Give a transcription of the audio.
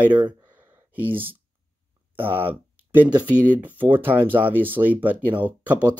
He's been defeated 4 times, obviously, but, you know, a couple of